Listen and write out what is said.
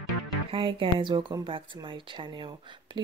Hi guys, welcome back to my channel. Please.